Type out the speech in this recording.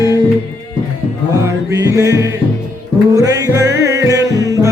வாழ்விலே குறைகள்.